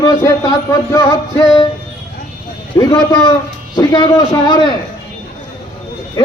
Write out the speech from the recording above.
দিবসের তাৎপর্য হচ্ছে বিগত শিকাগো শহরে।